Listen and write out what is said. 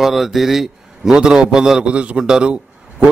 తీరి నూతన ఒప్పందాలు కుదుర్చుకుంటారు.